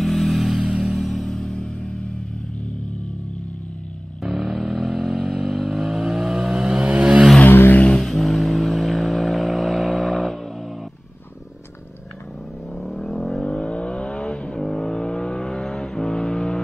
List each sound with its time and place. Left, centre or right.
0.0 s vehicle: centre
0.8 s music: centre
1.3 s music: centre
4.2 s vehicle: centre; by 7.2 s right
7.4 s vehicle: left
7.9 s vehicle: centre
12.7 s vehicle: centre